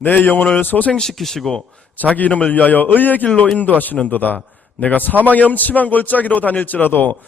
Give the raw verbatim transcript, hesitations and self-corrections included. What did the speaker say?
내 영혼을 소생시키시고 자기 이름을 위하여 의의 길로 인도하시는도다. 내가 사망의 음침한 골짜기로 다닐지라도.